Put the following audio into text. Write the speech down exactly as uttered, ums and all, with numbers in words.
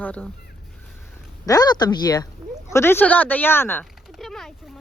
Гарно. Де вона там є? Ходи сюди, Даяна. Потримай.